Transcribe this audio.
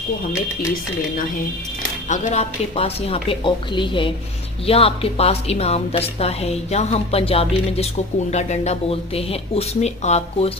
को हमें पीस लेना है। अगर आपके पास यहाँ पे ओखली है या आपके पास इमाम दस्ता है या हम पंजाबी में जिसको कुंडा डंडा बोलते हैं, उसमें आपको।